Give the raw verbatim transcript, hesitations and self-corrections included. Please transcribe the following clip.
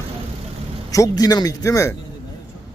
Çok dinamik, değil mi?